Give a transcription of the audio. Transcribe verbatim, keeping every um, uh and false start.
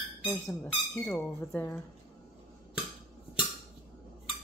There's a mosquito over there.